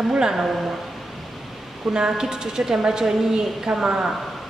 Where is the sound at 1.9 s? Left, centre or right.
Right.